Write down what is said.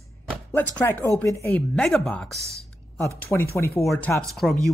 Let's crack open a mega box of 2024 Topps Chrome